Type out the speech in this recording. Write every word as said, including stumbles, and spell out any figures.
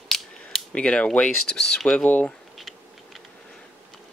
We get a waist swivel.